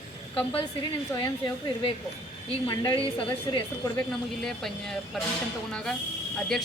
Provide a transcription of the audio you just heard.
Compulsory ನಿಮ್ಮ ಸ್ವಯಂ ಸೇವಕರು ಇರಬೇಕು. ಈಗ ಮಂಡಳಿ ಸದಸ್ಯರು ಹೆಸರು ಕೊಡ್ಬೇಕು ನಮಗಿಲ್ಲೇ ಪರ್ಮಿಷನ್ ತೊಗೊಂಡಾಗ ಅಧ್ಯಕ್ಷ.